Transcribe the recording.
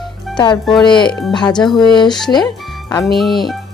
তারপরে ভাজা হয়ে আসলে আমি